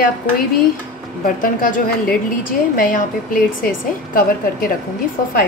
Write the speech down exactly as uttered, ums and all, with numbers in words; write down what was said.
आप कोई भी बर्तन का जो है लिड लीजिए, मैं यहाँ पे प्लेट से इसे कवर करके रखूँगी फॉर फाइव।